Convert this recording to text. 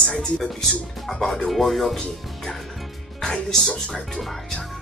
Exciting episode about the Warrior King Ghana. Kindly subscribe to our channel.